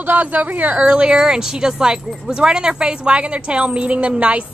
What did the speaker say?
Dogs over here earlier, and she just like was right in their face, wagging their tail, meeting them nicely.